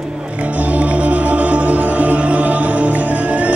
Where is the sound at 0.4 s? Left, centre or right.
Right.